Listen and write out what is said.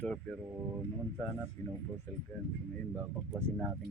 Pero noon sana pinoporsel ko yan. So ngayon babaklasin natin.